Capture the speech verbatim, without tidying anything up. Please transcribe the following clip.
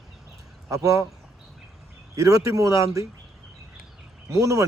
അപ്പോൾ ഇരുപത്തി മൂന്നാം തീയതി മൂന്ന് മണി.